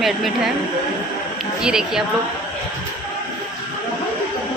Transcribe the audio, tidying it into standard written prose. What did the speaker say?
Admit है। ये देखिए आप लोग।